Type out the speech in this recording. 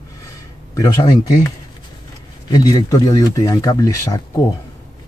Pero ¿saben qué? El directorio de UTE ANCAP le sacó.